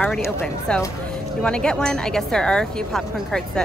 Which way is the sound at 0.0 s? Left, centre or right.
Centre.